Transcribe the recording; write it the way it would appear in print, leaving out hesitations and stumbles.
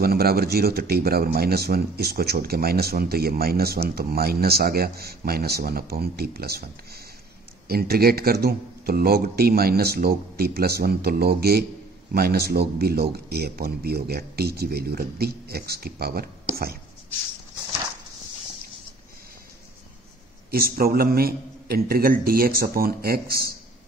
1 बराबर 0 तो टी बराबर -1, इसको छोड़ के -1 तो ये -1 तो माइनस आ गया, -1 upon t plus 1। Integrate कर दूं तो log t minus log t plus 1 तो log a minus log b log a upon b हो गया, टी की वैल्यू रख दी x की पावर 5। इस प्रॉब्लम में integral dx upon x।